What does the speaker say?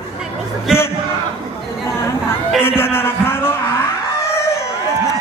¿Quién? El de anaranjado. ¡Ah!